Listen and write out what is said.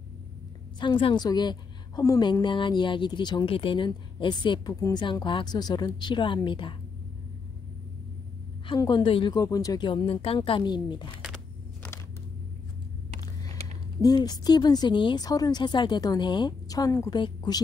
상상 속에 허무맹랑한 이야기들이 전개되는 SF 공상과학소설은 싫어합니다. 한 권도 읽어본 적이 없는 깜깜이입니다. 닐 스티븐슨이 33살 되던 해 1990.